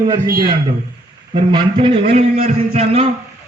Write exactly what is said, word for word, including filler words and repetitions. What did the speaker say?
విమర్శించాడు అంటారు. మరి మంత్రిని ఎవరు విమర్శించానో?